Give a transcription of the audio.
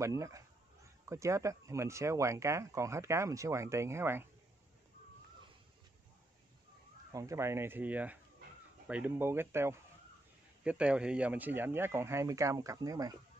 Bệnh á, có chết á, thì mình sẽ hoàn cá, còn hết cá mình sẽ hoàn tiền các bạn. Còn cái bài này thì bài Dumbo Gettel. Gettel thì giờ mình sẽ giảm giá còn 20k một cặp nữa các bạn.